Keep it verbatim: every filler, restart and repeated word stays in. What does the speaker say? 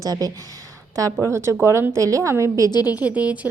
যাবে। তারপর হচ্ছে গরম তেলে আমি ভেজে রেখে দিয়েছিলাম।